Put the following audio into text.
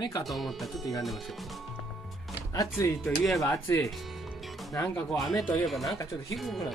雨かと思ったらちょっと歪んでますよ。暑いといえば暑い。なんかこう雨といえばなんかちょっと低くな。